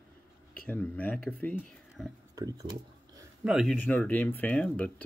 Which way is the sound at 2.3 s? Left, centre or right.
Centre.